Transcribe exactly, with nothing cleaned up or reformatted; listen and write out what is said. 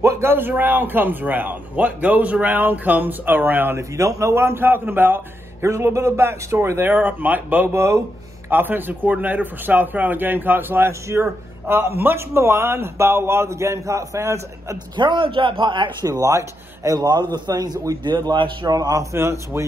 What goes around comes around. What goes around comes around. If you don't know what I'm talking about, here's a little bit of backstory there. Mike Bobo, offensive coordinator for South Carolina Gamecocks last year, uh, much maligned by a lot of the Gamecock fans. Carolina Jackpot actually liked a lot of the things that we did last year on offense. We